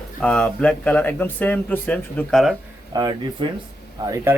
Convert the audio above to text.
Black colour, একদম same to same, শুধু colour difference. আর এটা।